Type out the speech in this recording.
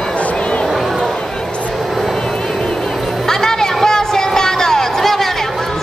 还没有两位要先搭的？这边有没有两位？